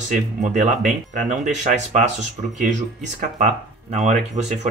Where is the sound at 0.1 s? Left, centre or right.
Right.